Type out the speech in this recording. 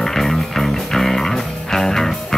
(no speech)